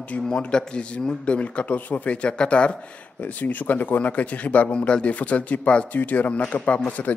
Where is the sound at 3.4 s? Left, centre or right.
Left.